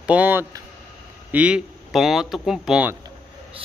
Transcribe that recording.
Ponto e ponto com ponto.